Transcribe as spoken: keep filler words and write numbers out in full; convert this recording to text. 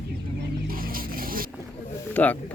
Так.